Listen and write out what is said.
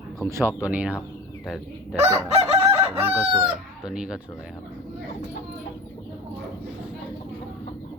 ผมชอบตัวนี้นะครับ แต่ตัวนั้นก็สวย ตัวนี้ก็สวยครับ